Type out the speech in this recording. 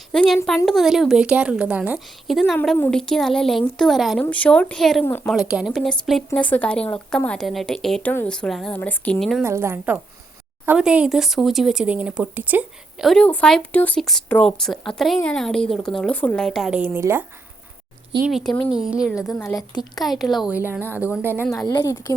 ഇത് ഞാൻ പണ്ട് മുതലേ ഉപയോഗിക്കാറുള്ളതാണ്. ഇത് നമ്മുടെ മുടിക്ക് നല്ല ലെങ്ത്ത് വരാനും ഷോർട്ട് ഹെയർ മുളയ്ക്കാനും പിന്നെ സ്പ്ലിറ്റ്നെസ് കാര്യങ്ങളൊക്കെ മാറ്റാനായിട്ട് ഏറ്റവും യൂസ്ഫുള്ളാണ്. നമ്മുടെ സ്കിന്നിനും നല്ലതാണ് കേട്ടോ. അപ്പോൾ ദേ ഇത് സൂചി വെച്ച് ഇതിങ്ങനെ പൊട്ടിച്ച് ഒരു 5 to 6 drops അത്രയും ഞാൻ ആഡ് ചെയ്ത് കൊടുക്കുന്നുള്ളൂ, ഫുള്ളായിട്ട് ആഡ് ചെയ്യുന്നില്ല. ഈ വിറ്റമിൻ ഇയിലുള്ളത് നല്ല തിക്കായിട്ടുള്ള ഓയിലാണ്. അതുകൊണ്ട് തന്നെ നല്ല രീതിക്ക്.